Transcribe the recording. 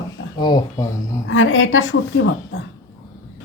ও না। আর এটা শুটকি ভর্তা।